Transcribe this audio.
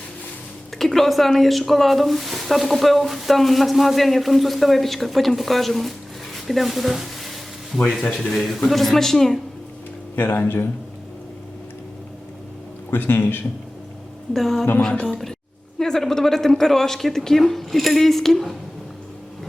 Такі круасани є з шоколадом. Тато купив, там у нас магазин є французька випічка, потім покажемо. Підемо туди. Бо це ще дві. Дуже смачні. І оранжеве. Вкусніше. Да, дуже Домашні. добре. Я зараз буду варити макарошки такі італійські.